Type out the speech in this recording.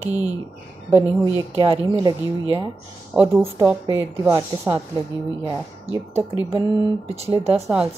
की बनी हुई एक क्यारी में लगी हुई है और रूफटॉप पे दीवार के साथ लगी हुई है। ये तकरीबन पिछले 10 साल।